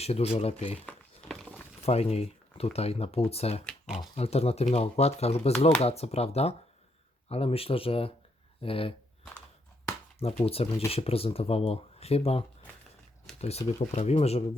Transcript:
Się dużo lepiej, fajniej tutaj na półce. O, alternatywna okładka, już bez loga, co prawda, ale myślę, że na półce będzie się prezentowało chyba. Tutaj sobie poprawimy, żeby